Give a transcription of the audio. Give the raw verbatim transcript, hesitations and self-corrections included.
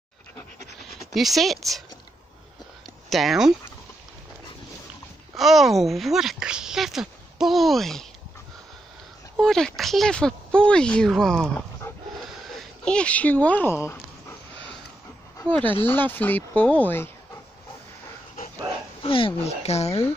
You sit. Down. Oh, what a clever boy. What a clever boy you are. Yes, you are. What a lovely boy. There we go.